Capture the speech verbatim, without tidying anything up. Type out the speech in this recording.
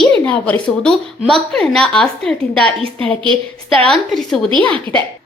ನೀರನ್ನ ಒರೆಸುವುದು, ಮಕ್ಕಳನ್ನ ಆ ಸ್ಥಳದಿಂದ ಈ ಸ್ಥಳಕ್ಕೆ ಸ್ಥಳಾಂತರಿಸುವುದೇ ಆಗಿದೆ.